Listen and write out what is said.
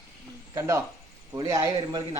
കണ്ടോ, പുളി ആയി വരുമ്പോഴേക്ക്.